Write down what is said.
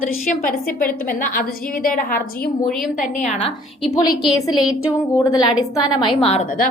ദൃശ്യം പരസ്യപ്പെടുത്തുമെന്ന അതിജീവിതയുടെ ഹർജിയും മൊഴിയും തന്നെയാണ് ഇപ്പോൾ ഈ കേസിൽ ഏറ്റവും കൂടുതൽ അടിസ്ഥാനമായി മാറുന്നത്.